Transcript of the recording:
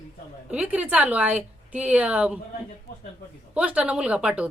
विक्री चालू आहे ती पोस्टानं मुलगा पाठवतो.